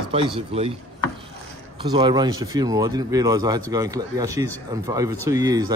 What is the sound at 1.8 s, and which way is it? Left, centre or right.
Speech, centre.